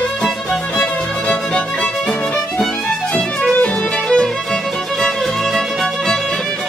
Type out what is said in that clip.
(no speech)